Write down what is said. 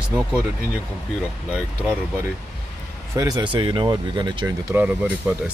It's no code on engine computer like throttle body. First I say, you know what, we're gonna change the throttle body, but I